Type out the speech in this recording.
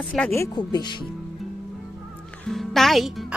লাগে খুব বেশি। তাই।